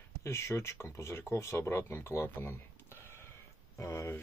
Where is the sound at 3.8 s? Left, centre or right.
Left.